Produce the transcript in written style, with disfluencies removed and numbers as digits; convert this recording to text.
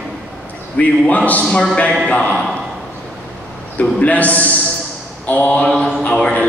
We once more beg God to bless all our